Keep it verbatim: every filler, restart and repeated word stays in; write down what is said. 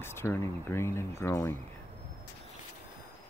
Turning green and growing.